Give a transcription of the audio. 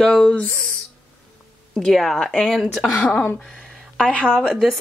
Goes, yeah, and I have this